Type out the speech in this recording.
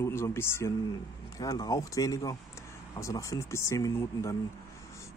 So ein bisschen, ja, raucht weniger. Also nach 5 bis 10 Minuten dann.